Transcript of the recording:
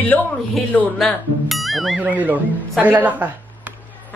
Hilong-hilo na. Anong hilong-hilo? Pakilala ka.